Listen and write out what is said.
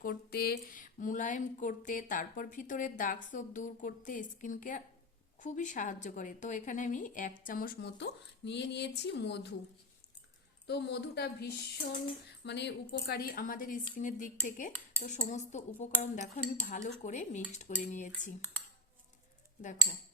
করতে, মুলায়ম করতে, তারপর ভিতরের দাগ ছোপ দূর করতে স্কিনকে খুবই সাহায্য করে। তো এখানে আমি 1 চামচ মতো নিয়ে নিয়েছি মধু। তো মধুটা ভীষণ মানে উপকারী আমাদের স্কিনের দিক থেকে। তো সমস্ত উপকরণ দেখো আমি ভালো করে মিক্সড করে নিয়েছি। দেখো।